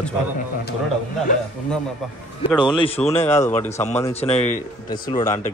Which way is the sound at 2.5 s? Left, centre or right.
Centre.